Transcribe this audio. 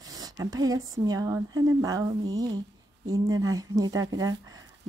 안 팔렸으면 하는 마음이 있는 아이입니다. 그냥.